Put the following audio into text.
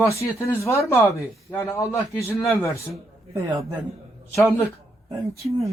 Vasiyetiniz var mı abi? Yani Allah gecinden versin. Veya ben Çamlık. Ben kimim?